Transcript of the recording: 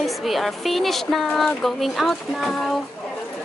We are finished now. Going out now.